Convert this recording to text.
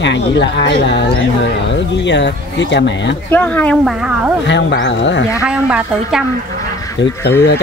Nhà vậy là ai là người ở với cha mẹ? Do hai ông bà ở. Hai ông bà ở hả? Dạ, hai ông bà tự chăm. Tự.